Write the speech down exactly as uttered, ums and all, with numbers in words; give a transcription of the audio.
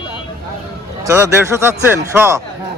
চাচা দেড়শো চাচ্ছেন? শ।